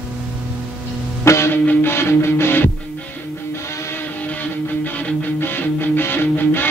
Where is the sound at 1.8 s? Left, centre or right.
Left.